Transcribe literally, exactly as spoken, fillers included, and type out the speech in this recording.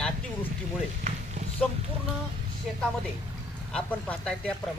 अतिवृष्टीमुळे संपूर्ण शेतामध्ये आपण पाहताय त्याप्रमाणे.